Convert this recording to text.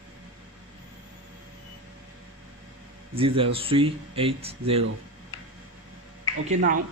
ZL380. Okay, now.